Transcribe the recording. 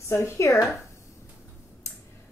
So here,